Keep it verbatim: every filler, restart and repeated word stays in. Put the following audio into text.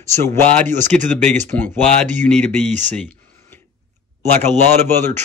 So why do you, let's get to the biggest point. Why do you need a B E C? Like a lot of other